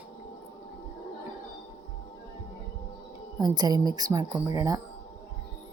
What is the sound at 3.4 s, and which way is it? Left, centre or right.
Speech, centre.